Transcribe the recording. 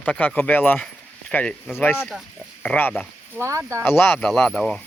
Така кобила. Чекай, називайся? Лада. Рада. Лада. А, Лада, Лада, о.